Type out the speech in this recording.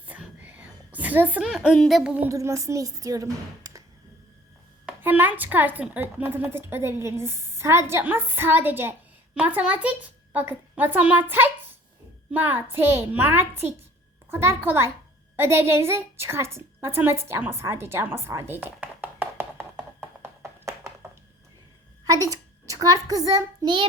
Sırasının önünde bulundurmasını istiyorum. Hemen çıkartın matematik ödevlerinizi. Sadece ama sadece matematik, bakın matematik, matematik. Bu kadar kolay. Ödevlerinizi çıkartın. Matematik ama sadece ama sadece. Hadi çıkart kızım. Neye